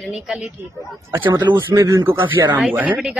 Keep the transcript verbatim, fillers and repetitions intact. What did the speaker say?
नहीं, कल ही ठीक होगी। अच्छा, मतलब उसमें भी उनको काफी आराम हुआ है। बड़ी।